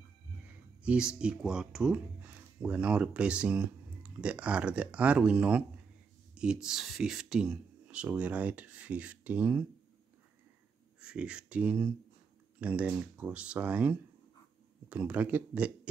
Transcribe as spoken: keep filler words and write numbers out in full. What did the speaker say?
Is equal to, we are now replacing the r. The r we know it's fifteen, so we write fifteen, fifteen, and then cosine, open bracket, the